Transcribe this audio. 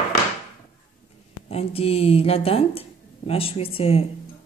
عندي la dinde مع شوية.